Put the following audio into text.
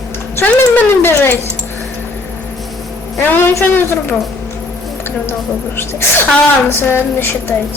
Що він від мене біжить? Я йому нічого не зробив. Крім того, вибачте. А ладно, це не вважається.